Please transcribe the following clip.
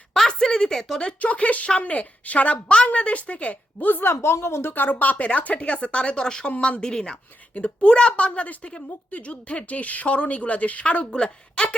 পারছিলি দিতে? তোদের চোখের সামনে সারা বাংলাদেশ থেকে, বুঝলাম বঙ্গবন্ধু কারো বাপের, আচ্ছা ঠিক আছে, তারে তোরা সম্মান দিলি না, কিন্তু পুরা বাংলাদেশ থেকে মুক্তিযুদ্ধের যে স্মরণীগুলা, যে স্মারকগুলা একে